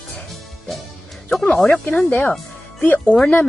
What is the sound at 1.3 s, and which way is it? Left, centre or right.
Speech, centre.